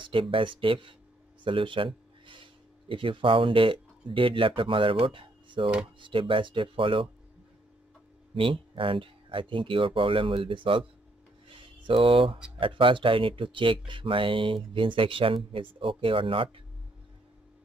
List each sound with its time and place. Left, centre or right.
0.0 s speech: right
8.4 s speech: right
11.4 s a sound: right
12.5 s speech: right